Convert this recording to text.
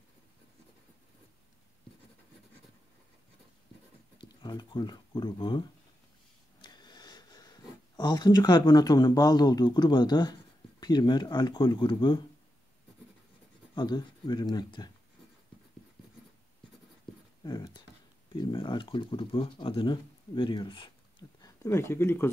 Alkol grubu. 6. karbon atomunun bağlı olduğu gruba da primer alkol grubu adı verilmekte. Evet. Primer alkol grubu adını veriyoruz. Demek ki glikoz